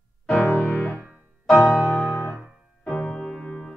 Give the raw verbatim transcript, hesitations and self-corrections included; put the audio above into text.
(no speech)